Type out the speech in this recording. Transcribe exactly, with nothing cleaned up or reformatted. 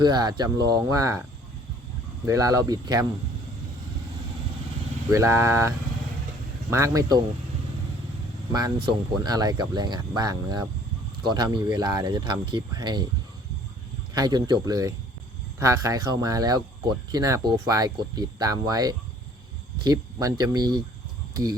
พื่อจำลองว่า เวลาเราบิด cam เวลา mark ไม่ตรง มันส่งผลอะไรกับแรงอัดบ้างนะครับ ก็ถ้ามีเวลาเดี๋ยวจะทำคลิปให้ ให้จนจบเลย ถ้าใครเข้ามาแล้วกดที่หน้าโปรไฟล์กดติดตามไว้ คลิปมันจะมีกี่